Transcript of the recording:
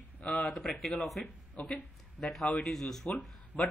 The practical of it, okay, that how it is useful. But